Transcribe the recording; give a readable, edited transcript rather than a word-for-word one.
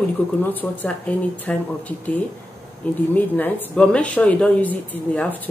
With the coconut water any time of the day, in the midnight, but make sure you don't use it in the afternoon.